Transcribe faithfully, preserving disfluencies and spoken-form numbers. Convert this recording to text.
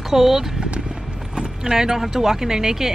Cold and I don't have to walk in there naked.